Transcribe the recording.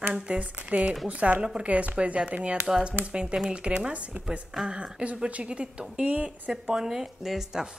Antes de usarlo, porque después ya tenía todas mis 20.000 cremas y pues ajá, es súper chiquitito y se pone de esta